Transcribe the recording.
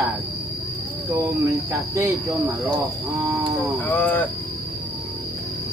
Rau Amelikas teb rau mam los.